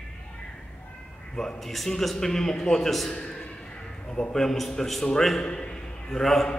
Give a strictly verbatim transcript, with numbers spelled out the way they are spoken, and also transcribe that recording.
Va, teisingas paėmimo plotis, va, paėmus per siaurai, yra.